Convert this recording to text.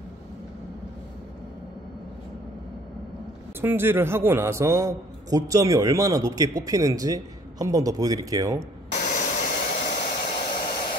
손질을 하고 나서 고점이 얼마나 높게 뽑히는지 한 번 더 보여드릴게요.